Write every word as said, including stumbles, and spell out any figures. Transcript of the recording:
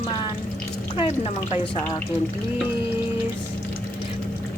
Man, subscribe naman kayo sa akin, please.